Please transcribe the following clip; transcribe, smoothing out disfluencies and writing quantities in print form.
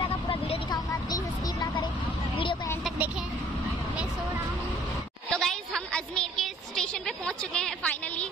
का पूरा वीडियो दिखाऊंगा, प्लीज़ स्किप ना करें, वीडियो को एंड तक देखें। मैं सो रहा हूँ। तो गाइज हम अजमेर के स्टेशन पे पहुंच चुके हैं फाइनली।